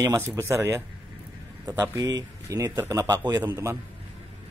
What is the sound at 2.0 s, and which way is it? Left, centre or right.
Speech, right.